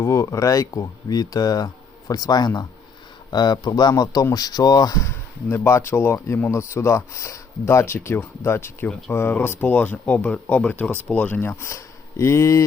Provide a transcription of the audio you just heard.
Рейку від Volkswagen. Проблема в тому, що не бачило іменно сюди датчиків розположення, обертів розположення. І